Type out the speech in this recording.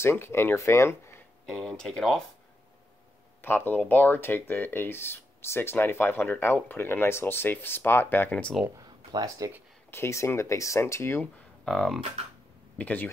Sink and your fan and take it off. Pop the little bar, take the A6 9500 out, put it in a nice little safe spot back in its little plastic casing that they sent to you, because you